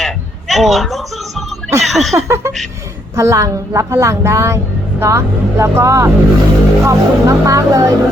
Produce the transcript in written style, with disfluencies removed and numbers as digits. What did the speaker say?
โอ้ ขนลุกสู้ๆเลยเนี่ย พลังรับพลังได้เนาะแล้วก็ ขอบคุณมาก ๆ เลย